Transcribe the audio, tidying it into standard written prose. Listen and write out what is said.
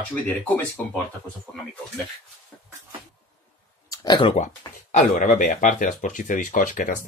Faccio vedere come si comporta questo forno a microonde. Eccolo qua. Allora, vabbè, a parte la sporcizia di scotch che era